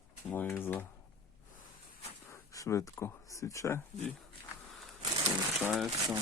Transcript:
Воно її швидко січе, і виходить.